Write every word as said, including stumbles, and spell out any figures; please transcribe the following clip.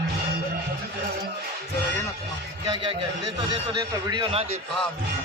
जरा ये ना तुम्हाला. घ्या घ्या घ्या, देतो देतो देतो, व्हिडिओ ना देतो. हा.